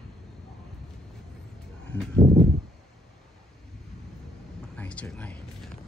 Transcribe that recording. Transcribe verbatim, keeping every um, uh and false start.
Ban ngày trời ngày.